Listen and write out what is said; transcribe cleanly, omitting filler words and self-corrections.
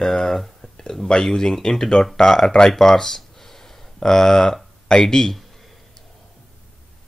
by using int dot tryparse id.